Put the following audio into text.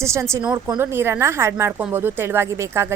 Consistency ನೋಡಿಕೊಂಡು ನೀರನ್ನು add ಮಾಡ್ಕೊಬೋದು, ತೆಳುವಾಗಿ ಬೇಕಾಗ.